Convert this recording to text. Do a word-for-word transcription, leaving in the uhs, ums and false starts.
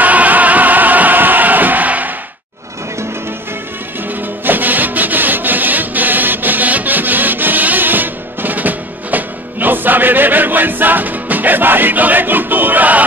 No sabe de vergüenza, es bajito de cultura.